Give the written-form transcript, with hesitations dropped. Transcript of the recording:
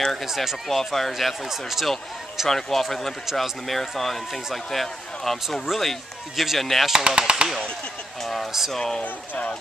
Americans, national qualifiers, athletes that are still trying to qualify for the Olympic trials and the marathon and things like that. So really, it gives you a national level feel. So.